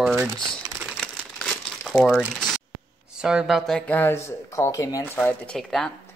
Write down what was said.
Cords. Sorry about that, guys. Call came in, so I had to take that.